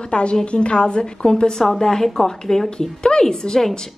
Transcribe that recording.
Reportagem aqui em casa com o pessoal da Record que veio aqui. Então é isso, gente.